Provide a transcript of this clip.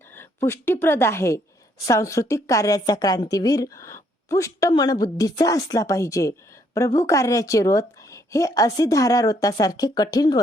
पुष्टीप्रद आहे. सांस्कृतिक कार्याचा क्रांतीवीर पुष्ट मनबुद्धीचा असला पाहिजे. प्रभू कार्याचे रोत हे असिधारा रोतासारखे कठीण रोत.